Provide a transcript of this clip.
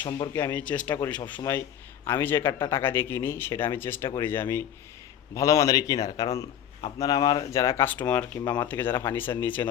সম্পর্কে আমি চেষ্টা করি সবসময়, আমি যে কাঠটা টাকা দিয়ে কিনি সেটা আমি চেষ্টা করি যে আমি ভালো মানেরই কেনার। কারণ আপনারা আমার যারা কাস্টমার কিংবা আমার থেকে যারা ফার্নিচার নিয়েছেন।